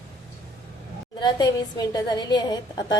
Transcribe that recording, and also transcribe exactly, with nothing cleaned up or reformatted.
पंधरा ते वीस मिनटं झालेली आहेत. आता.